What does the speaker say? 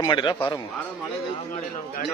ಮಾಡಿರಾ farm?